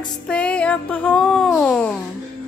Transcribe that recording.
Stay at home.